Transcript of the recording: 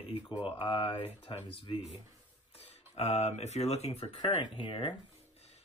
Equal I times V. If you're looking for current here,